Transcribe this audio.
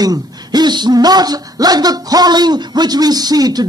Is not like the calling which we see today.